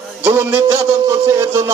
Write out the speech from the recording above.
জুলুম নির্যাতন চলছে, এর জন্য।